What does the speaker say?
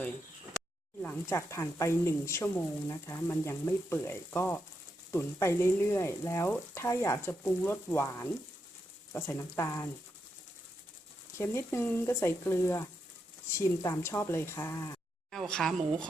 หลังจากผ่านไป1ชั่วโมงนะคะ มันยังไม่เปื่อยก็ตุ๋นไปเรื่อยๆ แล้วถ้าอยากจะปรุงรสหวาน ก็ใส่น้ำตาล เค็มนิดนึงก็ใส่เกลือ ชิมตามชอบเลยค่ะเอาขาหมู